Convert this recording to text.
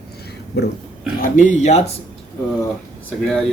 बरोबर. आणि याच सगळ्या.